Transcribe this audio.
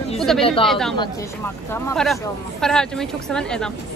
Bu da benim Edam. Makyajım aktı ama Para. Bir şey olmaz. Para harcamayı çok seven Edam.